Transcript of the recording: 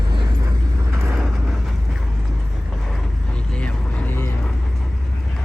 ไปแล้ว ไปแล้ว